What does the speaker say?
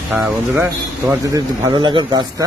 হ্যাঁ বন্ধুরা, তোমার যদি ভালো লাগে গাছটা।